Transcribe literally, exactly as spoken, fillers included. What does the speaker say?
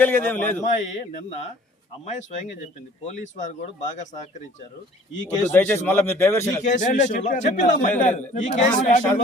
ఏం లేదు. అమ్మాయి నిన్న అమ్మాయి స్వయంగా చెప్పింది, పోలీస్ వారు కూడా బాగా సహకరించారు ఈ కేసు. దయచేసి మళ్ళీ మీరు డైవర్షన్ ఈ కేసు విషయంలో చెప్పింది అమ్మాయి. ఈ కేసు విషయంలో.